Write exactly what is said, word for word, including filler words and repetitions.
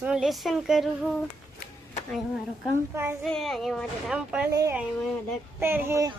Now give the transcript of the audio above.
હું લેસન કરું છું. અહીંયા મારો કંપાસ છે, અહીંયા મારો રામપાલ છે, અહીંયા મારો દફતર છે.